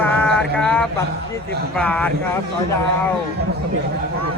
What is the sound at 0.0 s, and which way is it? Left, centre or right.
Mantra, centre.